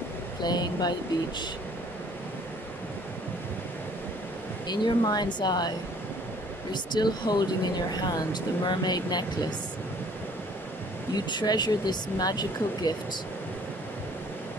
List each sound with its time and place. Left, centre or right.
0.4 s speech: left
4.6 s speech: left
6.7 s speech: left
11.1 s speech: left